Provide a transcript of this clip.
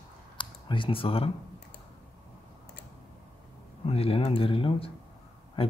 غادي نصغرها، ندير هنا ندير reload.